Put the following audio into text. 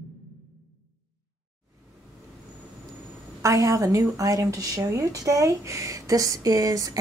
I have a new item to show you today. This is